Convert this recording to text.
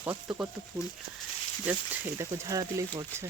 কত কত ফুল, জাস্ট এই দেখো ঝাড়া দিলেই পড়ছে।